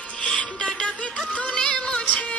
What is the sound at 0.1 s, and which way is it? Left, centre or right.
Music, left.